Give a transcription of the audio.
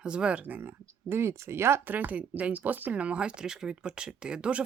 Звернення. Дивіться, я третій день поспіль намагаюсь трішки відпочити. Я дуже